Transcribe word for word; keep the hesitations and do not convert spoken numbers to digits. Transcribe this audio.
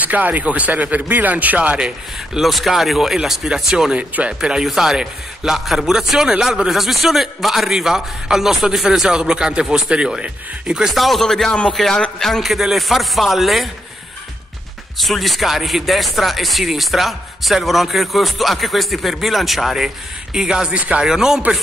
Scarico che serve per bilanciare lo scarico e l'aspirazione, cioè per aiutare la carburazione. L'albero di trasmissione va, arriva al nostro differenziale autobloccante posteriore. In quest'auto vediamo che ha anche delle farfalle sugli scarichi destra e sinistra, servono anche, questo, anche questi per bilanciare i gas di scarico, non per